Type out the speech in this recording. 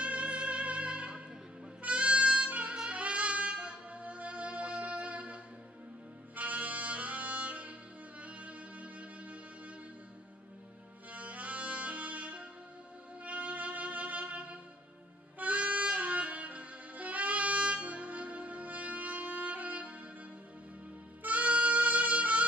(no speech)